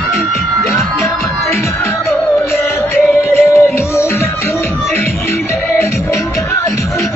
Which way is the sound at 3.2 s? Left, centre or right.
Left.